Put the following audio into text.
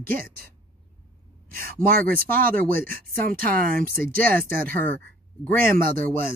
Get. Margaret's father would sometimes suggest that her grandmother was